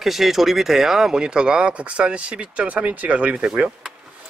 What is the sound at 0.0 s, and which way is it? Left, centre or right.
Speech, centre.